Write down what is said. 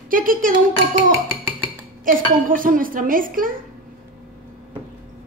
Ya que quedó un poco esponjosa nuestra mezcla,